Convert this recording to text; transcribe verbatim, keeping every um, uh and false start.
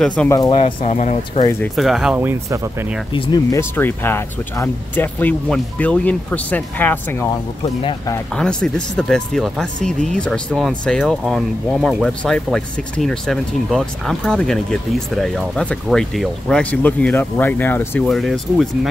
Said something about it last time. I know it's crazy. Still got Halloween stuff up in here. These new mystery packs, which I'm definitely one billion percent passing on. We're putting that back. Honestly, this is the best deal. If I see these are still on sale on Walmart website for like sixteen or seventeen bucks, I'm probably gonna get these today, y'all. That's a great deal. We're actually looking it up right now to see what it is. Ooh, it's